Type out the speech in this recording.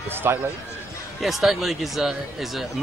The State League? Yeah, State League is a